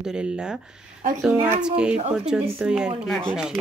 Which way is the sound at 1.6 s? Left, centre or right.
Centre.